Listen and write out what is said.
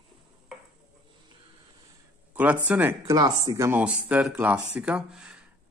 Colazione classica Monster, classica.